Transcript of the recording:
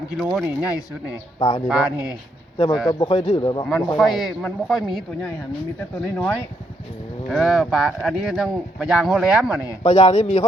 กิโลนี่ใหญ่สุดนี่ ปลานี่ ปลานี่ แต่มันก็บ่ค่อยถืกแล้วเนาะ มันบ่ค่อยมีตัวใหญ่หั่น มันมีแต่ตัวน้อยๆ ปลาอันนี้ยังปลายางหัวแหลมอันนี้ ปลายางนี่มี